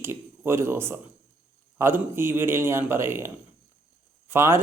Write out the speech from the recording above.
ഒരു ദിവസം. അതും ഈ വീഡിയോയിൽ ഞാൻ പറയുകയാണ്.